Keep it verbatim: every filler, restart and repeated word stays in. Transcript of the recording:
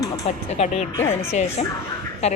പച്ച കടുക് ഇട്ടു. അതിന് ശേഷം കറി.